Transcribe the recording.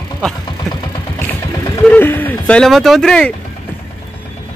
Salamat André.